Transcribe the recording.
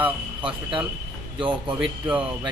Hospital जो Covid.